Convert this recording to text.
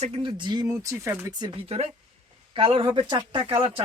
এটা কিন্তু জি মুচি ফ্যাব্রিক্সের ভিতরে, কালার হবে চারটা কালার।